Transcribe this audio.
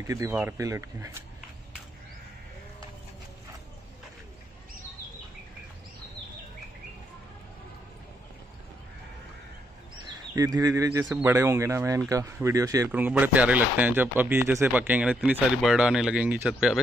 की दीवार पे लटके हैं। ये धीरे धीरे जैसे बड़े होंगे ना, मैं इनका वीडियो शेयर करूंगा, बड़े प्यारे लगते हैं। जब अभी जैसे पकेंगे ना, इतनी सारी बर्ड आने लगेंगी छत पे। अब।